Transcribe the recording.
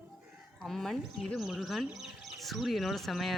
அம்மன், இது முருகன். சூரியனோட செமையாக.